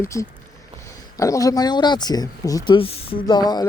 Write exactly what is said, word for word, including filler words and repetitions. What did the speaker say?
Ale może mają rację, może to jest dla